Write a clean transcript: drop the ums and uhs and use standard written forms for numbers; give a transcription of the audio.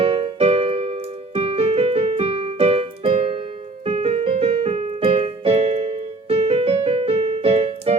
(no speech)